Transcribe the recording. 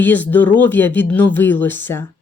Моє здоров'я відновилося.